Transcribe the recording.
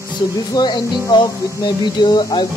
So before ending off with my video, I would